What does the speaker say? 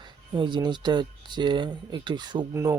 এই জিনিসটা হচ্ছে একটি শুকনো।